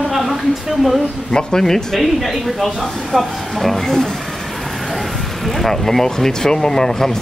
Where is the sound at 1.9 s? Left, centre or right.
Centre.